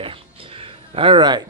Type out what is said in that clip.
All right.